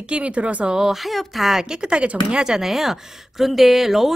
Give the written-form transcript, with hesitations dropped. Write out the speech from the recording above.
느낌이 들어서 하엽 다 깨끗하게 정리하잖아요. 그런데.